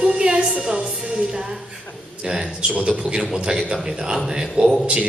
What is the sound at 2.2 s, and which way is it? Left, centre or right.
A man's voice, right.